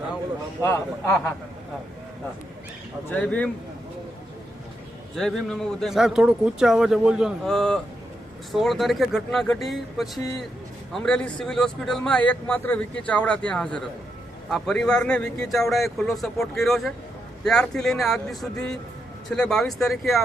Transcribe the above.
હા હા હા હા. જય ભીમ, જય ભીમ, નમો બુદ્ધાય. સાહેબ, થોડુંક ઊંચા અવાજે બોલજો ને. 16 તારીખે ઘટના ઘટી પછી અમરેલી સિવિલ હોસ્પિટલમાં એકમાત્ર વિકી ચાવડા ત્યાં હાજર હતો. આ પરિવારને વિકી ચાવડાએ ખુલ્લો સપોર્ટ કર્યો છે. ત્યારથી લઈને આજ દી સુધી, છેલ્લે 22 તારીખે આ.